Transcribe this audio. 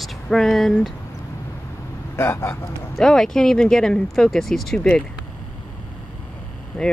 Friend. Oh, I can't even get him in focus. He's too big. There.